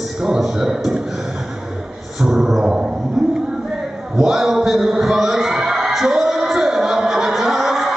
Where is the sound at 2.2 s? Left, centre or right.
Centre.